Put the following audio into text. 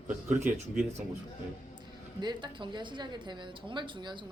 그래서 그렇게 준비했던 거죠. 네. 내일 딱 경기가 시작이 되면 정말 중요한 순간.